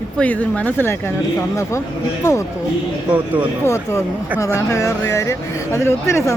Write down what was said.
ഇപ്പോൾ ഇത് മനസ്സിലാക്കാനൊരു സന്ദർഭം ഇപ്പോൾ ഒത്തു വന്നു. ഇപ്പോൾ ഒത്തു വന്നു. ഇപ്പോൾ ഒത്തു വന്നു. അതാണ് വേറൊരു കാര്യം. അതിലൊത്തിരി.